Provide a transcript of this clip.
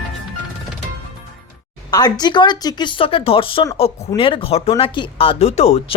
আরজিকরের চিকিৎসকের ধর্ষণ ও খুনের ঘটনা কি আদতেও?